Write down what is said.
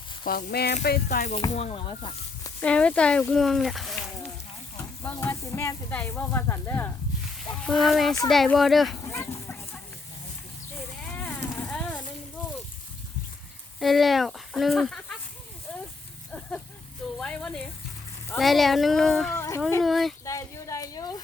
บอกแม่ไปต่อยบักม่วงแล้วว่าสั่น แม่ไปต่อยบักม่วงแล้ว เบิ่งว่าสิแม่สิได้บ่ว่าสั่นเด้อ ว่าแม่สิได้บ่เด้อ นี่แน่เออหนึ่งลูก ได้แล้วหนึ่ง สู้ไว้วะนี่ ได้แล้วหนึ่งหน่วยสองหน่วย ได้อยู่ได้อยู่